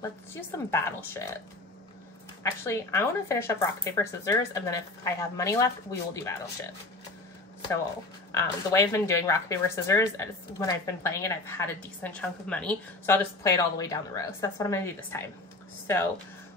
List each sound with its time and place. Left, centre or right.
0.3 s speech: centre
2.6 s speech: centre
8.3 s speech: centre